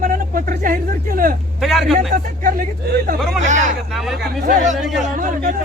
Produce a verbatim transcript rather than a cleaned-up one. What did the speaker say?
मनानं पत्र जाहीर जर केलं तरी हरकत नाही. यांचा सत्कार लगेच करूयात आपण. बरोबर आहे, काय हरकत नाही आम्हाला काय. मालकाचा.